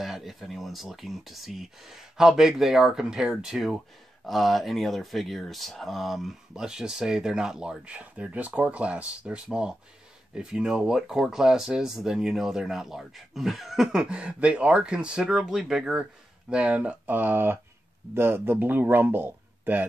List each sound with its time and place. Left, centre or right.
0.0 s speech: centre
14.0 s speech: centre